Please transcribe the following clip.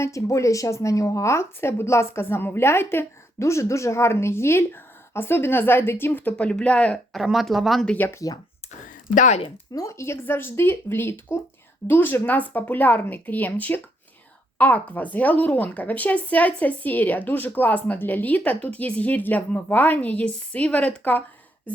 Тим більше зараз на нього акція. Будь ласка, замовляйте. Дуже-дуже гарний гель. Особливо зайде тим, хто полюбляє аромат лаванди, як я. Далі, ну і як завжди, влітку дуже в нас популярний кремчик Аква з гіалуронкою. Вообще вся ця серія дуже класна для літа. Тут є гель для вмивання, є сыворотка.